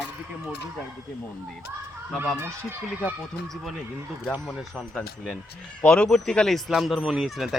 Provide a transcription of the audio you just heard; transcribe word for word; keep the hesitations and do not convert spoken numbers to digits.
একদিকে মসজিদ, একদিকে মন্দির। বাবা মুর্শিদ কুলি খাঁ প্রথম জীবনে হিন্দু ব্রাহ্মণের সন্তান ছিলেন, পরবর্তীকালে ইসলাম ধর্ম নিয়েছিলেন। তাই।